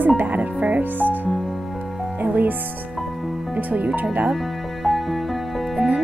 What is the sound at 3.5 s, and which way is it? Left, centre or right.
Speech, right.